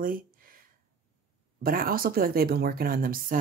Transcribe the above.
But I also feel like they've been working on themselves.